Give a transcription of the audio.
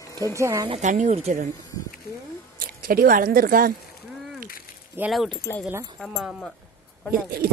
Tension ஆனால் தண்ணி குடிச்சிடணும். செடி வளர்ந்துருக்கா? இலை விட்டுருக்கலாம் இதெல்லாம். ஆமாம் ஆமாம். இது.